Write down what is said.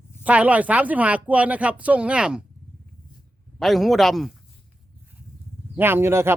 ถ่าย135กว่านะครับส่งงาม ใบหูดำ งามอยู่นะครับ